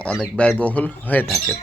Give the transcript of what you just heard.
অনেক ব্যয়বহুল হয়ে থাকে।